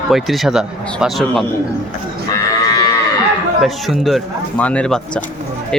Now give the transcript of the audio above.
35,000, 500 কম। বেশ সুন্দর মানের বাচ্চা। এই।